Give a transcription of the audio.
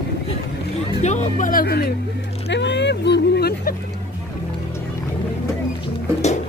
Coba lah tuh, 5.000.